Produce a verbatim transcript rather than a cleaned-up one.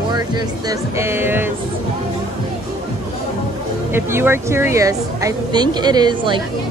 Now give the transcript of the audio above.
Gorgeous this is. If you are curious, I think it is like